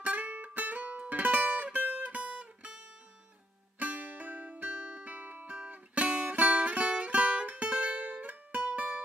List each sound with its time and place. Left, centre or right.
0.0 s music: right
3.8 s music: right
5.0 s music: right